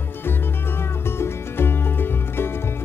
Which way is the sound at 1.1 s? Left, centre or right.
Left.